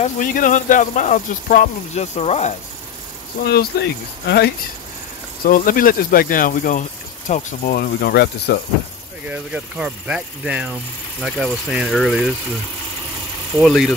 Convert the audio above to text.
When you get 100,000 miles, just problems just arise. It's one of those things, all right? So let me let this back down. We're going to talk some more and we're going to wrap this up. All right, guys, I got the car back down. Like I was saying earlier, this is a 4-liter.